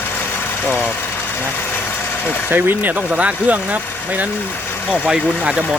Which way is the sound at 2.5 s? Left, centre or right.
Right.